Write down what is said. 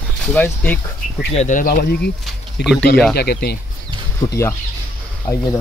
तो गाइस एक कुटिया इधर है बाबा जी की, कुटिया क्या कहते हैं, कुटिया। आइए।